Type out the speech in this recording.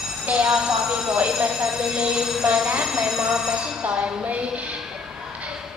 There are four people in my family: my dad, my mom, my sister and me.